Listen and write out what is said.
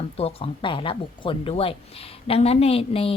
ตัวของแต่ละบุคคลด้วย ดังนั้นใน